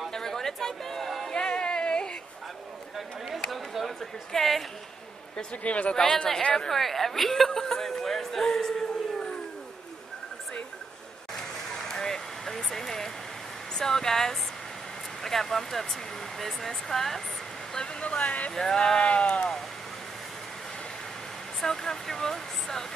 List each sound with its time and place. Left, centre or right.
0.1 s a sound: centre
1.3 s music: left
4.3 s speech: centre
5.6 s speech: left
5.9 s speech: centre
11.9 s a sound: centre
13.7 s speech: centre
18.0 s speech: left
18.5 s speech: centre
18.8 s speech: left
21.5 s speech: centre